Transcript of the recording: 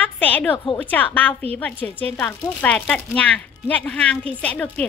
Sẽ được hỗ trợ bao phí vận chuyển trên toàn quốc về tận nhà. Nhận hàng thì sẽ được kiểm.